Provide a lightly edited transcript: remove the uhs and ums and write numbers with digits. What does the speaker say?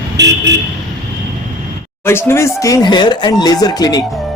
Vaishnavi skin hair and laser clinic.